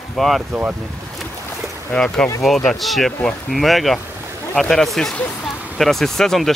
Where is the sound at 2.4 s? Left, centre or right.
Centre.